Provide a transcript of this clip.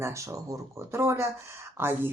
Нашого гуркотроля, а їх.